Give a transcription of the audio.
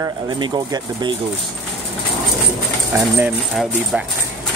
Let me go get the bagels and then I'll be back.